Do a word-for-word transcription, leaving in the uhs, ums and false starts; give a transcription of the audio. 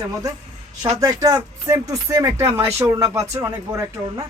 মধ্যে সাথে একটা same to same একটা মাইশা ওড়না পাচ্ছেন, অনেক বড় একটা ওড়না।